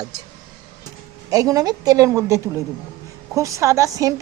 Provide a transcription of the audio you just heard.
এইগুলো আমি তেলের মধ্যে তুলে দেবো। খুব সাদা।